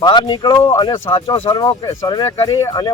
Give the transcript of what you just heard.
બહાર નીકળો અને સાચો સર્વે કરી અને.